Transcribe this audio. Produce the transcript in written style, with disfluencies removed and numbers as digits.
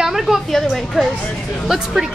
I'm going to go up the other way because it looks pretty